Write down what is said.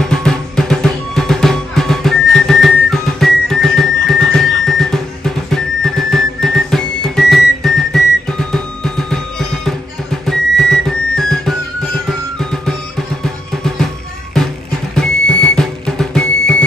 (no speech)